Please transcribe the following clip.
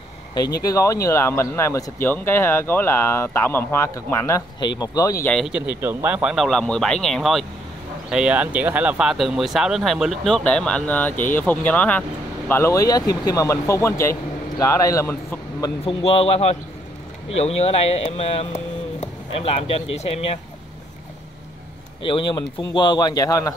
Thì như cái gói như là mình hôm nay mình xịt dưỡng cái gói là tạo mầm hoa cực mạnh á, thì một gói như vậy thì trên thị trường bán khoảng đâu là 17.000 thôi. Thì anh chị có thể là pha từ 16 đến 20 lít nước để mà anh chị phun cho nó ha. Và lưu ý á, khi mà mình phun anh chị là ở đây là mình phun quơ qua thôi. Ví dụ như ở đây em làm cho anh chị xem nha. Ví dụ như mình phun quơ qua như vậy thôi nè.